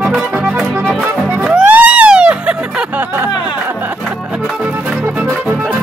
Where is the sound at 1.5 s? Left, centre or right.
Right.